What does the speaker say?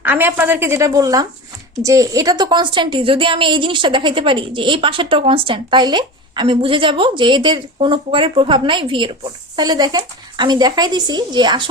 আমি আপনাদেরকে যেটা বললাম যে এটা তো কনস্ট্যান্টই, যদি আমি এই জিনিসটা দেখাইতে পারি যে এই পাশেরটাও কনস্ট্যান্ট, তাইলে আমি বুঝে যাব যে এদের কোনো প্রকারের প্রভাব নাই ভি এর উপর। তাহলে দেখেন, আমি দেখাই দিছি যে আসলে।